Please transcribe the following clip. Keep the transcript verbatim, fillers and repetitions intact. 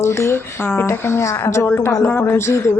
দিয়ে এটাকে আমি জলটা আপনারা বুঝেই দেবেন।